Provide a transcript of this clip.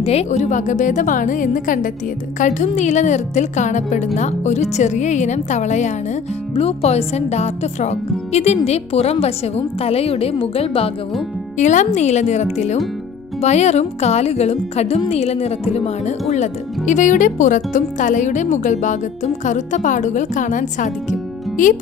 ഒരു വകഭേദമാണ് എന്ന് കണ്ടെത്തിയത്. കടും നീല നിറത്തിൽ കാണപ്പെടുന്ന ഒരു ചെറിയ ഇനം തവളയാണ് blue Poisson Dart frog. ഇതിന്റെ പുറം വശവും തലയുടെ മുകൾ ഭാഗവും ഇളം നീല നിറത്തിലും വയറും കാലുകളും കടും നീല നിറത്തിലുമാണ് ഉള്ളത്. ഇവയുടെ പുറത്തും തലയുടെ മുകൾ ഭാഗത്തും കറുത്ത പാടുകൾ കാണാൻ സാധിക്കും. ഈ